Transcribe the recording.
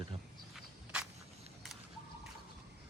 ครับ